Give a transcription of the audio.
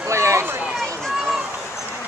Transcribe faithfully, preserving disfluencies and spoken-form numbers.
Play action.